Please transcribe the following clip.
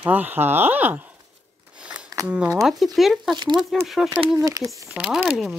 Ага. Ну, а теперь посмотрим, что ж они написали.